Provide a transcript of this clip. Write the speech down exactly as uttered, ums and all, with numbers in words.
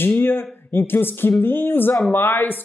Dia em que os quilinhos a mais